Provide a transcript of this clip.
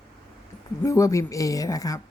หรือว่าพิมพ์ A นะครับ